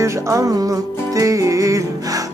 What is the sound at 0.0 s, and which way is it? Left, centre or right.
Music, right.